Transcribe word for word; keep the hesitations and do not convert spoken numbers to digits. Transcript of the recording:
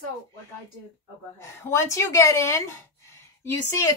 So like I did, oh, go ahead. Once you get in, you see it.